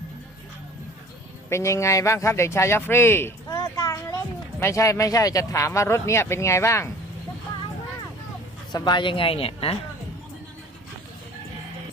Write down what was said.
เป็นยังไงบ้างครับเด็กชายยัฟฟรี เออกลางเล่น ไม่ใช่ไม่ใช่จะถามว่ารถเนี่ยเป็นไงบ้าง สบายมาก สบายยังไงเนี่ยนะ